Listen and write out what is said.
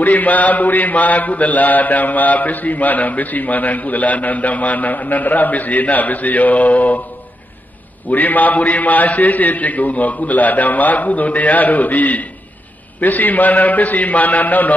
Purimā purimā kusalā dhammā pacchimānaṃ pacchimānaṃ kusalānaṃ dhammānaṃ anantarapaccayena paccayo. Purimā purimā ရှေးရှေးဖြစ်ကုန်သော kusalā dhammā ကုသိုလ်တရားတို့သည် pacchimānaṃ pacchimānaṃ နောက်နော